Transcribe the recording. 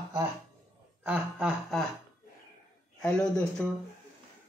Hello दोस्तों।